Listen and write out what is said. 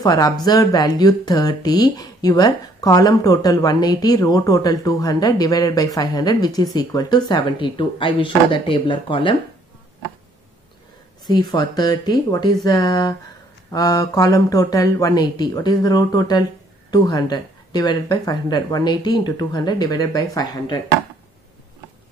For observed value 30, your column total 180, row total 200 divided by 500, which is equal to 72. I will show the tabular column. See, for 30, what is the column total? 180. What is the row total? 200 divided by 500. 180 into 200 divided by 500.